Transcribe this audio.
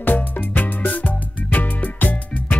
(no speech)